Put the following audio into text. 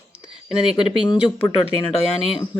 പിന്നെ ഇതിലേക്ക് ഒരു പിഞ്ച് ഉപ്പിട്ട് കൊടുത്തിന് കേട്ടോ. ഞാൻ.